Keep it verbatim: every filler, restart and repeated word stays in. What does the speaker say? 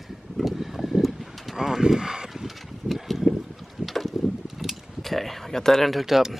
We're on. Okay, I got that end hooked up.